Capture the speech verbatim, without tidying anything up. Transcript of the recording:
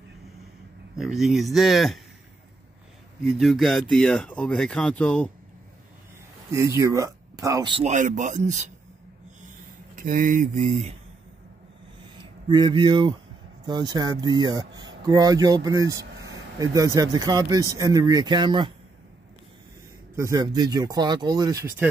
Everything is there. You do got the uh, overhead console. Here's your uh, power slider buttons. Okay, the rear view does have the uh, garage openers. It does have the compass and the rear camera. It does have digital clock. All of this was tested.